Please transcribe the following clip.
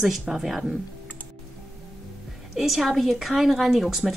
sichtbar werden. Ich habe hier kein Reinigungsmittel.